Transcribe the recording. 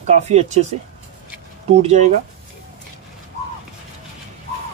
काफ़ी अच्छे से टूट जाएगा।